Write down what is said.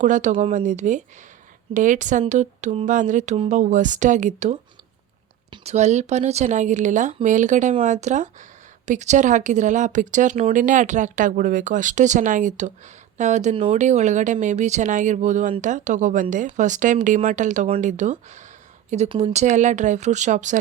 ಕೂಡ ತೊಗೊಂಬಂದಿದ್ವಿ. ಡೇಟ್ಸ್ ಅಂತೂ ತುಂಬ ಅಂದರೆ ತುಂಬ ವರ್ಸ್ಟಾಗಿತ್ತು, ಸ್ವಲ್ಪನೂ ಚೆನ್ನಾಗಿರಲಿಲ್ಲ. ಮೇಲ್ಗಡೆ ಮಾತ್ರ ಪಿಕ್ಚರ್ ಹಾಕಿದ್ರಲ್ಲ, ಆ ಪಿಕ್ಚರ್ ನೋಡಿನೇ ಅಟ್ರ್ಯಾಕ್ಟ್ ಆಗಿಬಿಡ್ಬೇಕು, ಅಷ್ಟು ಚೆನ್ನಾಗಿತ್ತು. ನಾವು ಅದನ್ನು ನೋಡಿ ಒಳಗಡೆ ಮೇ ಬಿ ಚೆನ್ನಾಗಿರ್ಬೋದು ಅಂತ ತೊಗೊಬಂದೆ. ಫಸ್ಟ್ ಟೈಮ್ ಡಿಮಾರ್ಟಲ್ಲಿ ತೊಗೊಂಡಿದ್ದು. ಇದಕ್ಕೆ ಮುಂಚೆ ಎಲ್ಲ ಡ್ರೈ ಫ್ರೂಟ್ ಶಾಪ್ಸಲ್ಲಿ.